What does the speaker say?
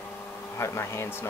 I hope my hand's not.